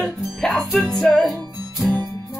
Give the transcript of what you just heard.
Pass the time.